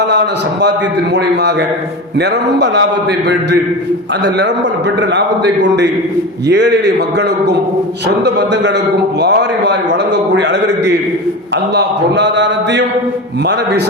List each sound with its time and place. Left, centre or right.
1.1 s a man's voice: right